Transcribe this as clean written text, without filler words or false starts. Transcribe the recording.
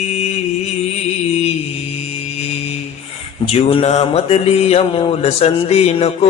जीवनामधली अमोल संधी नको.